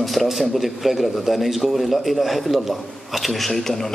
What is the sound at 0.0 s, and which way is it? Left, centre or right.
A man's voice, centre.